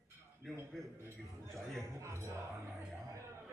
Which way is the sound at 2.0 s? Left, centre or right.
Right.